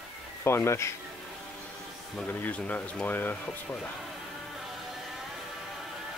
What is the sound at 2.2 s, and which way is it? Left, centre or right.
Speech, left.